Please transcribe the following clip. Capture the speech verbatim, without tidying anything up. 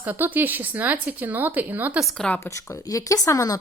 Тут є шістнадцять ноти і ноти з крапочкою. Які саме ноти?